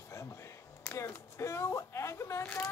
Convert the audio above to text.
Family. There's two Eggmen now?